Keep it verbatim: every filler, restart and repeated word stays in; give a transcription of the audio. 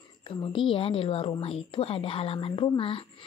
Kemudian di luar rumah itu ada halaman rumah.